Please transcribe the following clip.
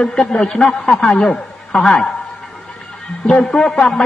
គិតដូច្នោះខុសហើយញោម ខុសហើយ។ យើងគួរគប្បី។